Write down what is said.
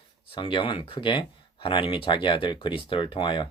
성경은 크게 하나님이 자기 아들 그리스도를 통하여